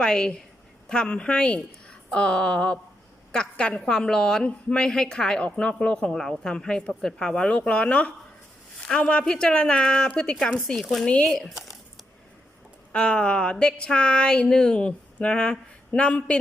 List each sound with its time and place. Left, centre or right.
0.0 s a woman's voice: centre
12.9 s a woman's voice: centre